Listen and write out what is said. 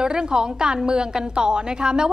เรื่องของการเมืองกันต่อนะคะแม้ว่า